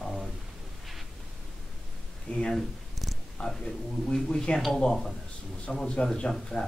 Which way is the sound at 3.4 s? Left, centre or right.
Centre.